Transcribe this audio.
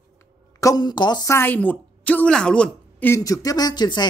Không có sai một chữ nào luôn, in trực tiếp hết trên xe.